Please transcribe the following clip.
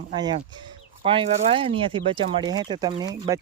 અહીંયા પાણી વારવા આવ્યા ને અહીંયાથી બચ્ચા મળ્યા હે, તો તમને.